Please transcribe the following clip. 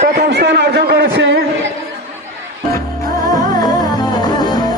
প্রথম স্থান অর্জন করেছে।